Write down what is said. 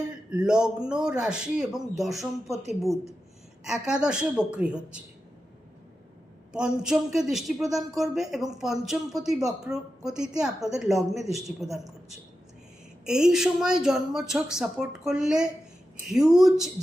লগ্ন রাশি এবং দশমপতি বুধ একাদশে বক্রী হচ্ছে, পঞ্চমকে দৃষ্টি প্রদান করবে এবং পঞ্চমপতি বক্রগতিতে আপনাদের লগ্নে দৃষ্টি প্রদান করছে। এই সময় জন্মছক সাপোর্ট করলে হিউজ।